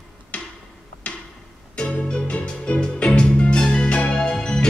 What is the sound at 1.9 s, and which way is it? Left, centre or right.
Music, left.